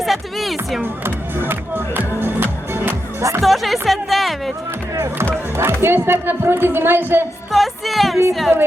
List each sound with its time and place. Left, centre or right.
0.0 s speech: centre
1.0 s speech: right
2.1 s music: right
3.4 s speech: centre
4.9 s a woman's voice: right
7.5 s speech: centre